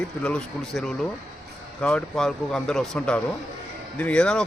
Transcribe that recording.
పిల్లలు స్కూల్ సెలవులు కాబట్టి పార్కు అందరూ వస్తుంటారు. దీనికి ఏదైనా.